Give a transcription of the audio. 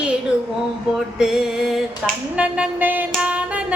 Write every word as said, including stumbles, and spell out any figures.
இடுவோம் போட்டு. தன்ன நன்னே நான.